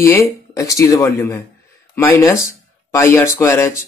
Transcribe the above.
ये exterior volume है, minus pi r square h।